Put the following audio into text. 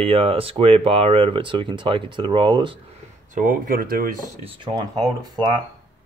A square bar out of it so we can take it to the rollers. So what we've got to do is try and hold it flat.